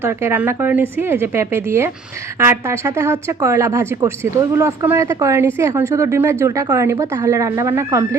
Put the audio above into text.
তরকারি রান্না করে নিছি, এই যে পেঁপে দিয়ে, আর তার সাথে হচ্ছে করলা ভাজি করছি। তো ওইগুলো অফ ক্যামেরাতে করে নিছি। এখন শুধু ডিমের ঝোলটা করে নিব, তাহলে রান্না বান্না কমপ্লিট।